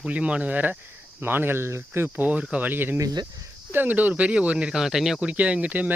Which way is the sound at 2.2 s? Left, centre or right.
Right.